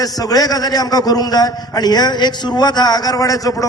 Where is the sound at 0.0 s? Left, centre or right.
Left.